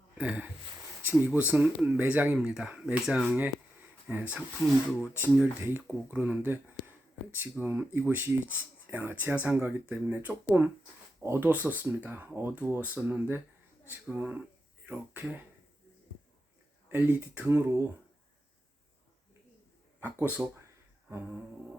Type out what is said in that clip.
네, 지금 이곳은 매장입니다. 매장에 상품도 진열돼 있고 그러는데 지금 이곳이 지하상가기 때문에 조금 어두웠었습니다. 어두웠었는데 지금 이렇게 LED 등으로 바꿔서.